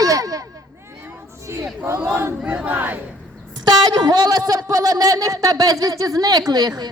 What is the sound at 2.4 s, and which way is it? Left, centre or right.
Crowd, right.